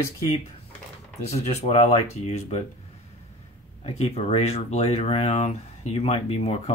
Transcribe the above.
Keep, this is just what I like to use, but I keep a razor blade around. You might be more